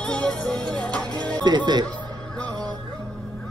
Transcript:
Say sex.